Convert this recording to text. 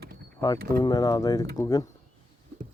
Farklı bir meradaydık bugün.